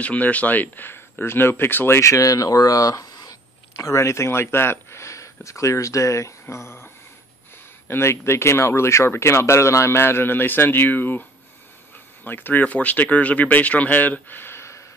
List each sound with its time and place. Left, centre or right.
0.0 s speech: left
2.0 s speech: left
3.7 s speech: left
7.9 s speech: left
12.3 s speech: left